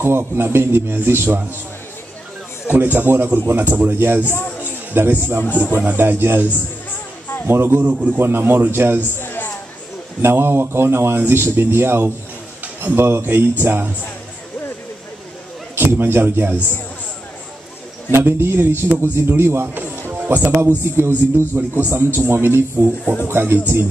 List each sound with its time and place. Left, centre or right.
0.0 s speech: right
2.7 s speech: right
4.2 s a man's voice: left
4.6 s music: right
5.4 s a man's voice: left
5.9 s speech: right
7.4 s speech: right
9.1 s a sound: left
10.2 s speech: right
15.7 s a man's voice: right
18.1 s speech: right